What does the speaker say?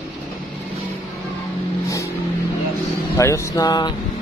Ayos na.